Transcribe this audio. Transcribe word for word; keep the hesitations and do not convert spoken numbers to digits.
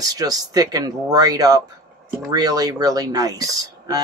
It's just thickened right up really, really nice.